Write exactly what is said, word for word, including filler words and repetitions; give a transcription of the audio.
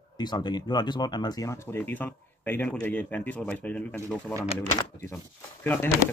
तीस साल चाहिए। जो राज्यसभा और M L C है ना, इसको चाहिए तीस साल, प्रेसिडेंट को चाहिए पैंतीस और वाइस प्रेसिडेंट भी पैंतीस, लोकसभा और M L A को चाहिए पच्चीस साल। फिर आते हैं।